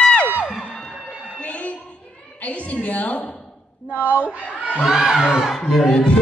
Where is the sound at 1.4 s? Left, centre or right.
Left.